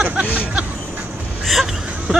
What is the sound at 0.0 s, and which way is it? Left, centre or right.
Hubbub, right.